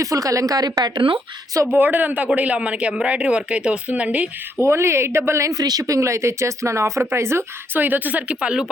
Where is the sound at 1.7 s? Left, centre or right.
Right.